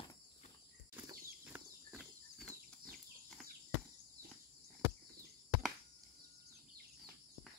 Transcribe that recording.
(no speech)